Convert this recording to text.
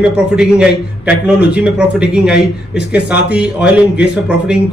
में profit taking I, technology में profit taking I, इसके साथ ही oil and gas में प्रॉफिट टेकिंग।